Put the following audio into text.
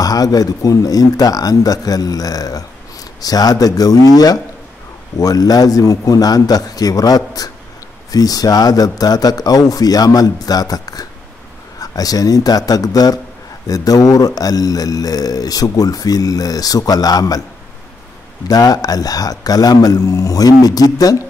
حاجة تكون انت عندك الشهادة قوية، ولازم يكون عندك خبرات في الشهادة بتاعتك أو في عمل بتاعتك، عشان انت تقدر تدور الشغل في سوق العمل. ده الكلام المهم جدا.